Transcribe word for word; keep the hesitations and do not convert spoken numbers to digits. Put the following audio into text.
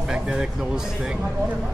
Magnetic nose thing.